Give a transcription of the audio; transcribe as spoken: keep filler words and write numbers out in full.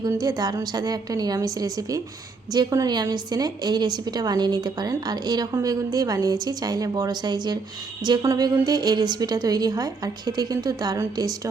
বেগুন দিয়ে দারুণ স্বাদের একটা নিরামিষ রেসিপি। যে কোনো নিরামিষ দিনে এই রেসিপিটা বানিয়ে নিতে পারেন। আর এইরকম বেগুন দিয়ে বানিয়েছি, চাইলে বড় সাইজের যে কোনো বেগুন দিয়ে এই রেসিপিটা তৈরি হয় আর খেতে কিন্তু দারুণ টেস্ট।